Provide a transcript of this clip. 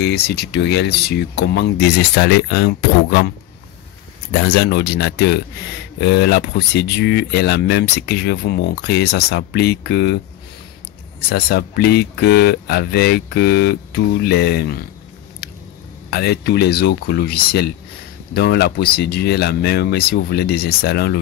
Ce tutoriel sur comment désinstaller un programme dans un ordinateur. La procédure est la même, ce que je vais vous montrer, ça s'applique avec tous les autres logiciels. Donc la procédure est la même. Si vous voulez désinstaller un